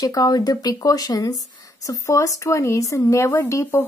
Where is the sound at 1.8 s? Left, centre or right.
Left.